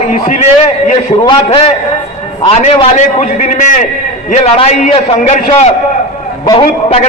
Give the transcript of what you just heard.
इसीलिए ये शुरुआत है। आने वाले कुछ दिन में ये लड़ाई, ये संघर्ष बहुत तगड़ा।